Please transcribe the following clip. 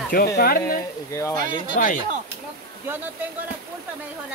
Yo carne. Vaya. Yo no tengo la culpa, me dijo.